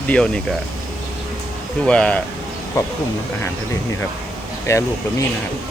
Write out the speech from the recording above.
เดียวนี่ก็ ถือว่าครอบคลุมเนาะอาหารทะเลนี่ครับแปรรูปก็มีนะครับ